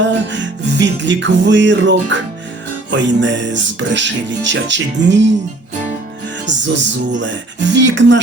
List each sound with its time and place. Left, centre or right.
0.0 s music: right
6.4 s music: right